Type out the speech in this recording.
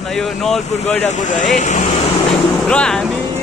यो नवलपुर गैडाकोट है। र हामी।